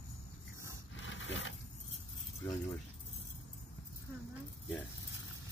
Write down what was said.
Yeah. Put it on yours. Yeah.